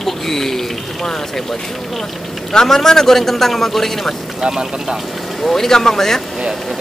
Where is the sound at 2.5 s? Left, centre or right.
Centre.